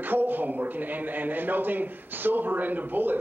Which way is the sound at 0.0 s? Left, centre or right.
Right.